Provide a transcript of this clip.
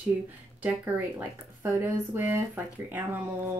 To decorate like photos with, like your animal.